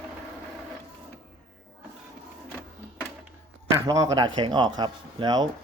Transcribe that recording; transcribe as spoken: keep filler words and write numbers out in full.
อ่ะลองเอากระดาษแข็งออกครับ แล้ว